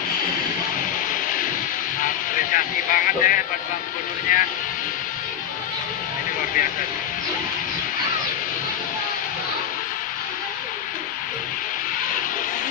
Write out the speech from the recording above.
Apresiasi banget ya buat Pak Gubernurnya. Ini luar biasa.